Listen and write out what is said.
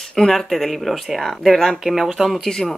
Un arte de libro, o sea, de verdad que me ha gustado muchísimo.